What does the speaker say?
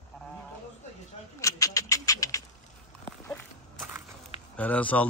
Eren saldı.